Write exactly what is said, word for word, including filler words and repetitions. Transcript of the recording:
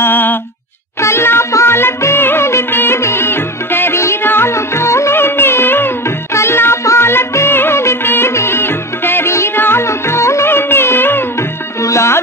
కల్లాపాల తేలి తేలి శరీరాలు తోలేని, కల్లాపాల తేలి తేలి శరీరాలు తోలేని. గులాబీ.